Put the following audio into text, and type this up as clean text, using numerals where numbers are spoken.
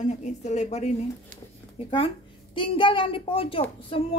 Banyak selebar ini, ya kan? Tinggal yang di pojok semua.